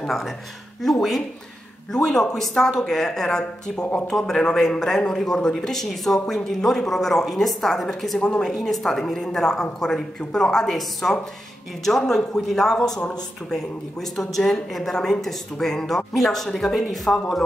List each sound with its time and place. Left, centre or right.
0.0 s speech: centre
1.9 s a woman's voice: centre
8.2 s a woman's voice: centre
8.5 s a woman's voice: centre
14.1 s speech: centre